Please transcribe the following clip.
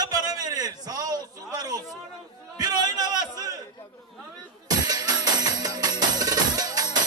Bana verir. Sağ olsun, var olsun. Bir oyun havası.